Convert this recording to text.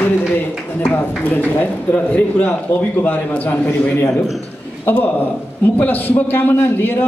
धेरै धेरै धन्यवाद मिलनजीलाई र धेरै कुरा बबीको बारेमा जानकारी भइ नै हाल्यो। अब म पहिला शुभकामना लिएर।